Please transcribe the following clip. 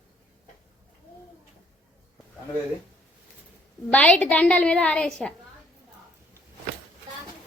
బయట దండాల మీద ఆరేసా.